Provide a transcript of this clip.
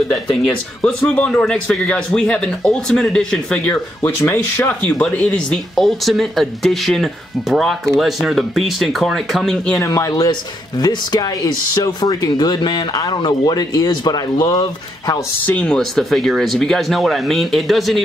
That thing is. Let's move on to our next figure, guys. We have an Ultimate Edition figure, which may shock you, but it is the Ultimate Edition Brock Lesnar, the Beast Incarnate, coming in my list. This guy is so freaking good, man. I don't know what it is, but I love how seamless the figure is. If you guys know what I mean, it doesn't